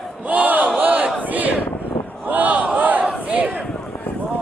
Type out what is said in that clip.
Молодці! Молодці!